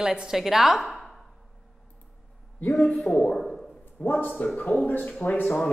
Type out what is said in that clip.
Let's check it out. Unit 4. What's the coldest place on